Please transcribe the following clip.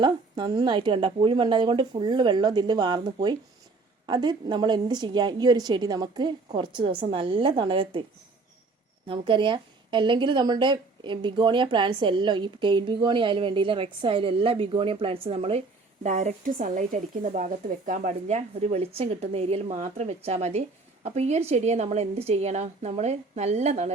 നന്നായിട്ട് കണ്ട പൂഴി മണ്ണത് കൊണ്ട് ഫുള്ള് വെള്ളം ഇതിൽ വാർന്നു പോയി. അത് നമ്മൾ എന്ത് ചെയ്യുക, ഈ ഒരു ചെടി നമുക്ക് കുറച്ച് ദിവസം നല്ല തണലത്ത്, നമുക്കറിയാം അല്ലെങ്കിൽ നമ്മുടെ ബിഗോണിയ പ്ലാന്റ്സ് എല്ലാം, ഈ കെയിൻ ബിഗോണിയ ആയാലും വേണ്ടിയില്ല, റെക്സ് ആയാലും എല്ലാ ബിഗോണിയ പ്ലാന്റ്സും നമ്മൾ ഡയറക്റ്റ് സൺലൈറ്റ് അടിക്കുന്ന ഭാഗത്ത് വെക്കാൻ പാടില്ല. ഒരു വെളിച്ചം കിട്ടുന്ന ഏരിയയിൽ മാത്രം വെച്ചാൽ മതി. അപ്പോൾ ഈ ഒരു ചെടിയെ നമ്മൾ എന്ത് ചെയ്യണം, നമ്മൾ നല്ല തണൽ.